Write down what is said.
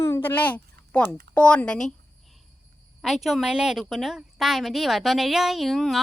ตะแลป่อนป้อนแต่นี่ ไอ้ชมไม่แล่ทุกคนเนอะใต้มาที่ว่าตอนไหนเรื่อย